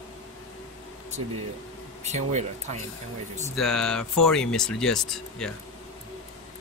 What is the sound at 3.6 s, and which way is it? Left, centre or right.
Speech, centre.